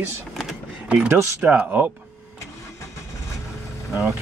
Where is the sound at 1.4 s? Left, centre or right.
Right.